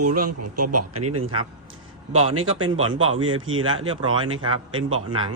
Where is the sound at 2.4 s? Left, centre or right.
Right.